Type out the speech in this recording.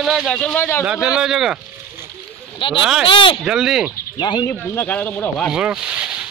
દાંતે લો જગા, જલ્દી. નહીં, ની ભૂના ખાતા તો મોટો વાત.